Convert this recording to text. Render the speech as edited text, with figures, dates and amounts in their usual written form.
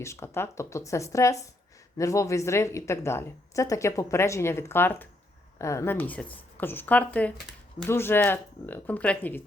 Ліжка, так? Тобто це стрес, нервовий зрив і так далі. Це таке попередження від карт на місяць. Кажу ж, карти дуже конкретні відповіді.